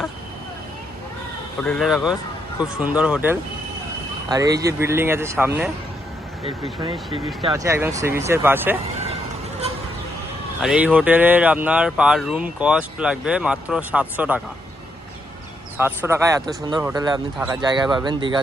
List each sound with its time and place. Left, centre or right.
1.6 s speech: centre
7.4 s speech: centre
10.6 s speech: centre
15.8 s speech: centre